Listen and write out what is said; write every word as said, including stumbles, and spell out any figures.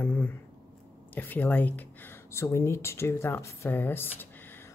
um, if you like. So we need to do that first.